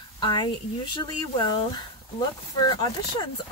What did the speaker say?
I usually will look for auditions.